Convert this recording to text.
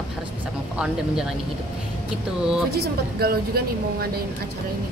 Harus bisa move on dan menjalani hidup gitu. Fuji sempat galau juga nih mau ngadain acara ini.